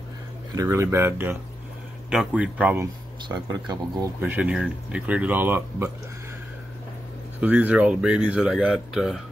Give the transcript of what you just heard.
Had a really bad duckweed problem, so I put a couple goldfish in here and they cleared it all up. But so these are all the babies that I got.